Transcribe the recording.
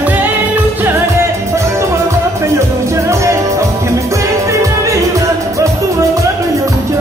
Lucharé, por tu amor yo lucharé, aunque me cueste la vida, por tu amor yo lucharé.